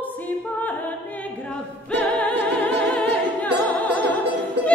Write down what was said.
Si para negra velha.